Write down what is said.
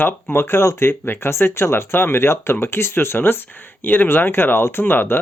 Kap, makaralı teyp ve kaset çalar tamir yaptırmak istiyorsanız yerimiz Ankara Altındağ'da.